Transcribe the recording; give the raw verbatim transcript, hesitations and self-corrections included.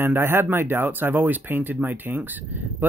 And I had my doubts. I've always painted my tanks, but